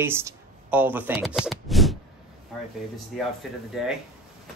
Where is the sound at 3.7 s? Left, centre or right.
Centre.